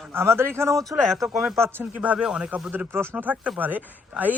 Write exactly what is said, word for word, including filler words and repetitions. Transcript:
আমাদের এখানে হচ্ছিল এত কমে পাচ্ছেন কিভাবে, অনেক আপনাদের প্রশ্ন থাকতে পারে। এই।